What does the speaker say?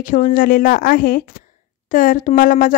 खेळून झालेला आहे. तर तुम्हाला माझा